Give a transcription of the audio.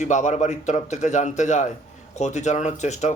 বাবার বাড়ির তরফ থেকে জানতে যায়, ক্ষতি চালানোর চেষ্টাও।